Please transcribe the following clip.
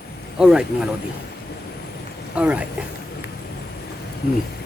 Alright mga lodi. Alright.